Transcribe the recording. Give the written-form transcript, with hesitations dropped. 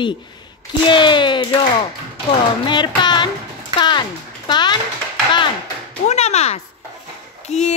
Quiero comer pan, pan, pan, pan. Una más.